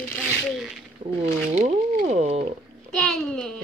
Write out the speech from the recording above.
Ooh.